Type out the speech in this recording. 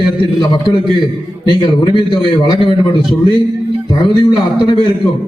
இந்த மக்களுக்கு நீங்கள் உரிமை தொகையை வழங்க வேண்டும் என்று சொல்லி தகுதியுள்ள அத்தனை பேருக்கும்.